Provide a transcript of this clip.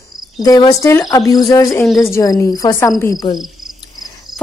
There were still abusers in this journey for some people.